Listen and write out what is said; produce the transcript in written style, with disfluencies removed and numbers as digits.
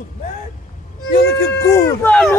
Man. You're looking good.